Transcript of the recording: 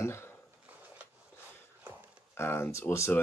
And also